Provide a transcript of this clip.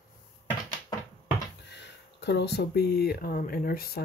Could also be an earth sign.